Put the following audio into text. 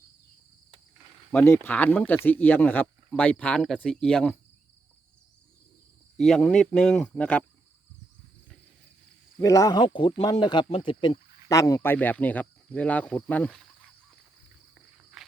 มันนี่ผานมันก็สิเอียงนะครับ ใบผานก็สิเอียง เอียงนิดนึงนะครับ เวลาเขาขุดมันนะครับ มันจะเป็นตั้งไปแบบนี้ครับ เวลาขุดมัน